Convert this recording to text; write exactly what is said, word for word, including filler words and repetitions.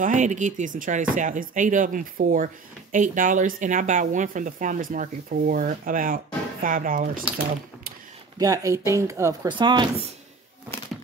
I had to get this and try this out. It's eight of them for eight dollars, and I buy one from the farmer's market for about five dollars. So got a thing of croissants.